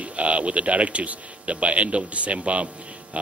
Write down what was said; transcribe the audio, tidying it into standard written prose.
With the directives that by end of December,